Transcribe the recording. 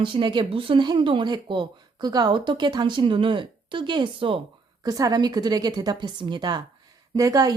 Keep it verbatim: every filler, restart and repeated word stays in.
당신에게 무슨 행동을 했고 그가 어떻게 당신 눈을 뜨게 했소? 그 사람이 그들에게 대답했습니다. 내가.